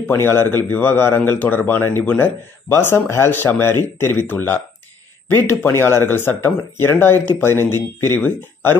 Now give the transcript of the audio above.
பணியாளர்கள் விவகாரங்கள் தொடர்பான நிபுணர் பாசம் ஹால் ஷமாரி தெரிவித்துள்ளார். வீட்டு பணியாளர்கள் சட்டம் 2015 பிரிவு.